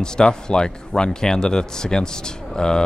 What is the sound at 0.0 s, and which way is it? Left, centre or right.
Speech, centre.